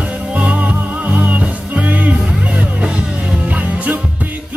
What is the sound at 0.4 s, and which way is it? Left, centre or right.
Music, right.